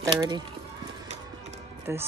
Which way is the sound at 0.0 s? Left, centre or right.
Centre.